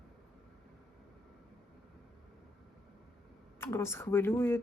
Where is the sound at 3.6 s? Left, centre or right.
Centre.